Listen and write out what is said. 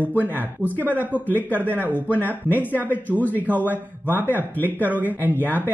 Open app. उसके बाद आपको क्लिक कर देना है open app. Next यहाँ पे चूज लिखा हुआ है, वहां पे आप क्लिक करोगे एंड यहाँ पे